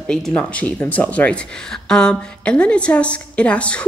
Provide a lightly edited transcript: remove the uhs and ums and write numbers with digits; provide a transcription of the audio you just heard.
They do not shave themselves, right? And then it asks